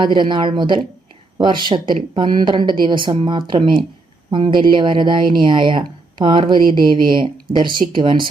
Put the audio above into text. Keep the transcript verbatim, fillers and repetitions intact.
നാൾ മുതൽ വർഷത്തിൽ പന്ത്രണ്ട് ദിവസം മാത്രമേ മംഗല്യവരദായിനിയായ പാർവതി ദേവിയെ ദർശിക്കുവാൻ.